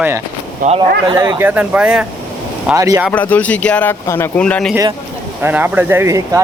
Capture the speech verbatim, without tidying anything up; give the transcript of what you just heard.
તો હાલો આપણે જઈએ કેતન પાસે. આ રહી આપણા તુલસી ક્યારા અને કુંડાની છે અને આપણે જઈએ.